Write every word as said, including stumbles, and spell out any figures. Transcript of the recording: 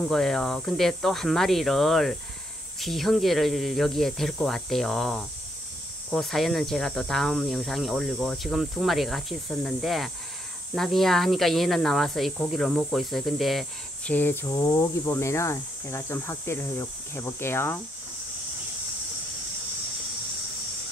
거예요. 근데 또 한 마리를 지 형제를 여기에 데리고 왔대요. 그 사연은 제가 또 다음 영상에 올리고, 지금 두 마리가 같이 있었는데 나비야 하니까 얘는 나와서 이 고기를 먹고 있어요. 근데 제 저기 보면은 제가 좀 확대를 해볼게요.